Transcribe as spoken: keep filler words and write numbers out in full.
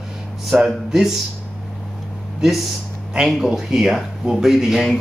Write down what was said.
So this, this angle here will be the angle.